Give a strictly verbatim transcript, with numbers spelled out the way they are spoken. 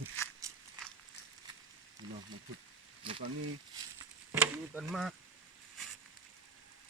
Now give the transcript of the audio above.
นี่เนาะมังคุดแล้วก็นี่ นี่ต้นมาก